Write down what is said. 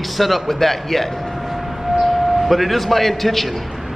Set up with that yet, but it is my intention.